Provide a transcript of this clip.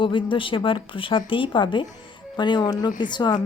গোবিন্দ সেবার প্রসাদেই পাবে, মানে অন্য কিছু আমি।